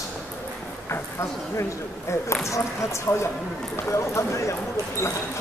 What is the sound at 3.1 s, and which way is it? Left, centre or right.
Speech, left.